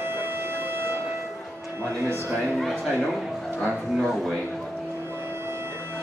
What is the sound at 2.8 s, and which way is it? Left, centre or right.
Speech, centre.